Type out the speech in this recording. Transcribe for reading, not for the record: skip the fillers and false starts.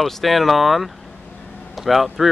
I was standing on about 3